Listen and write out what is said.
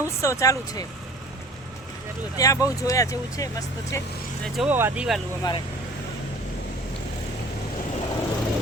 ઉત્સવ ચાલુ છે, ત્યાં બહુ જોયા જેવું છે, મસ્ત છે. અને જોવો આ દિવાલું અમારે.